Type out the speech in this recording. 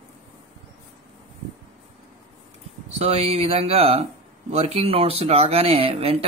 So ఈ విధంగా working notes రాగానే వెంటనే.